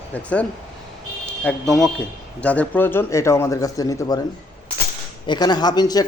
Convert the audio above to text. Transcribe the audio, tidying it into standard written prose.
দেখছেন, একদম ওকে। যাদের প্রয়োজন এটাও আমাদের কাছ থেকে নিতে পারেন। এখানে হাফ ইঞ্চি।